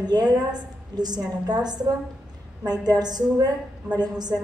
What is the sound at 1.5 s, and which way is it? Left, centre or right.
A woman's voice, right.